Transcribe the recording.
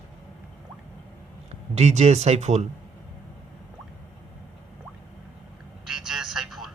DJ Saiful. DJ Saiful.